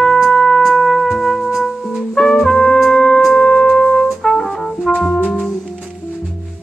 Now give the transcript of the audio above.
(no speech)